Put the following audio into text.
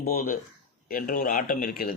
9 என்று ஒரு ஆட்டம் இருக்கிறது.